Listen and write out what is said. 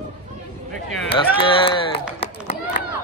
Pěkně. Hezky.